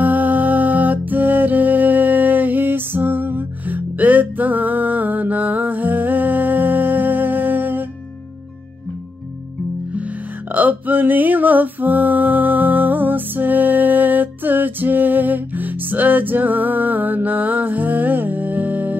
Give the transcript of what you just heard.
तेरे ही संग बिताना है, अपनी वफाओं से तुझे सजाना है।